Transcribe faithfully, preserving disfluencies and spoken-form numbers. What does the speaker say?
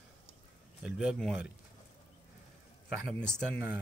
الباب مواري، فإحنا بنستنى.